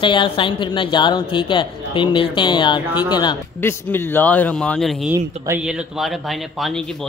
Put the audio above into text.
यार साइम फिर मैं जा रहा हूँ, ठीक है, फिर मिलते हैं यार, ठीक है ना। बिस्मिल्लाहिर्रहमानिर्रहीम। तो भाई ये लो तुम्हारे भाई ने पानी की बोतल।